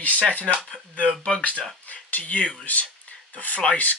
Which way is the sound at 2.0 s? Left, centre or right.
Left.